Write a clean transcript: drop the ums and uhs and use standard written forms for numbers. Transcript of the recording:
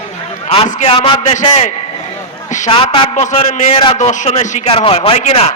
আজকে আমার দেশে 7-8 বছরের মেয়েরা ধর্ষণের শিকার হয়, হয় কিনা?